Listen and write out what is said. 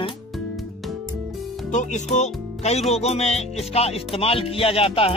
तो इसको कई रोगों में इसका इस्तेमाल किया जाता है।